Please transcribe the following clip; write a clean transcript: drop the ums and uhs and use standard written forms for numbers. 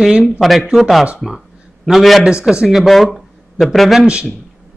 Seen for acute asthma. Now we are discussing about the prevention.